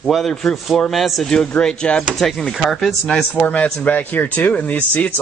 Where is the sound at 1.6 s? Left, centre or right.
Centre.